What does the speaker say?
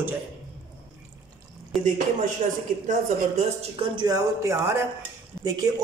जाए। ये देखिए माशाअल्लाह से कितना ज़बरदस्त चिकन जो है वो तैयार है। देखिए।